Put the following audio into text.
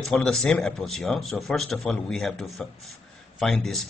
Follow the same approach here. So first of all, we have to find this.